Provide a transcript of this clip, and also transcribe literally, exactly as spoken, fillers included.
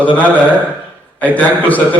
அதனால I thank to Satya.